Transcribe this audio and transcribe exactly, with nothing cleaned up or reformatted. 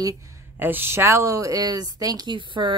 As Shallow is, thank you for